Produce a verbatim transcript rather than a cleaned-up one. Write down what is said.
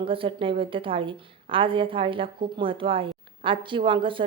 वांगसट नैवेद्य थाळी. आज या थाळीला खूप महत्त्व आहे. आजची वांगसट.